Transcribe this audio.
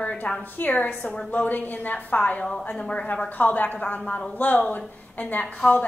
Down here, so we're loading in that file, and then we're going to have our callback of onModelLoad, and that